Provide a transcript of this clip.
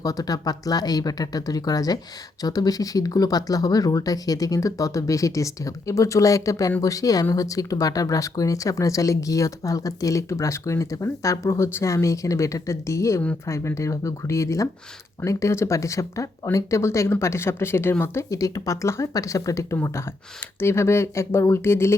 কতটা পাতলা এই ব্যাটারটা তৈরি করা যায়। যত বেশি শীটগুলো পাতলা হবে রোলটা খেতে কিন্তু তত বেশি টেস্টি হবে। এরপর চুলায় একটা প্যান বসিয়ে আমি হচ্ছে একটু বাটার ব্রাশ করে নিচ্ছি। আপনারা চাইলে ঘি অথবা হালকা তেল একটু ব্রাশ করে নিতে পারেন। তারপর হচ্ছে আমি এখানে ব্যাটারটা দিয়ে এবং ফ্রাই প্যানটা এভাবে ঘুরিয়ে দিলাম। অনেকটাই হচ্ছে পাটিসাপটা, অনেকটা বলতে একদম পাটিসাপটা শেডের মতো। এটা একটু পাতলা হয়, পাটিসাপটাটা একটু মোটা হয়। তো এইভাবে একবার উল্টিয়ে দিলে।